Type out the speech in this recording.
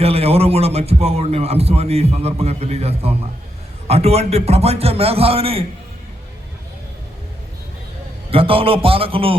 ఎవరు కూడా మర్చిపోకూడని అంశం అని ఈ సందర్భంగా తెలియజేస్తా ఉన్నా. అటువంటి ప్రపంచ మేధావిని గతంలో పాలకులు.